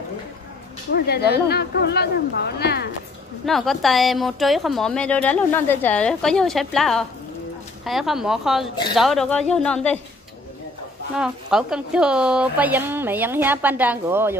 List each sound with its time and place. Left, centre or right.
0.9 s speech: left
3.4 s a woman's voice: centre
11.1 s a woman's voice: centre